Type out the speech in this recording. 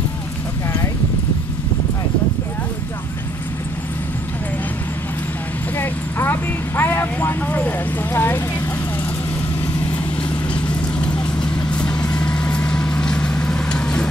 Okay. All right, let's go do a jump. Okay, I have one for this, okay?